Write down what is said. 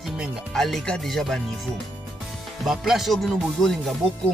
Menga aleka déjà baniveau, baplace oyo bino bozolinga bokoma.